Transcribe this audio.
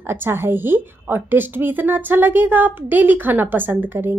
अच्छा है ही और टेस्ट भी इतना अच्छा लगेगा, आप डेली खाना पसंद करेंगे।